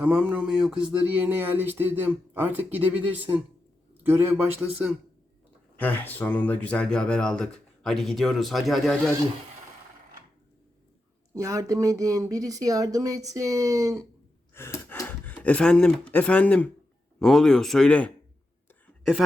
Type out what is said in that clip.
Tamam Romeo, kızları yerine yerleştirdim. Artık gidebilirsin. Görev başlasın. Heh, sonunda güzel bir haber aldık. Hadi gidiyoruz. Hadi hadi hadi hadi. Yardım edin. Birisi yardım etsin. Efendim, efendim. Ne oluyor söyle.